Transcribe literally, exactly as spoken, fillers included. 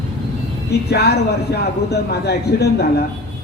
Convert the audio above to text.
की चार वर्षा अगोदर माझा ॲक्सिडेंट झाला.